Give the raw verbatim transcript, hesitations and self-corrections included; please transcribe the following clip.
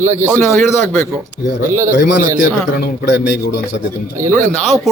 ಅವನು ಹಿಡಿದಾಕ್ಬೇಕು. ಈಗ ರ- ರಹಿಮಾನ್ ಹತ್ಯೆ ಪ್ರಕರಣ ಕೂಡ ಎನ್ ಐಗೆ ಕೊಡುವಂತ ಸಾಧ್ಯತೆ ಉಂಟು. ನೋಡಿ, ನಾವು.